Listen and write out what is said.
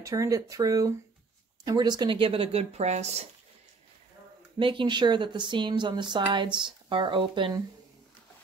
Turned it through, and we're just going to give it a good press, making sure that the seams on the sides are open.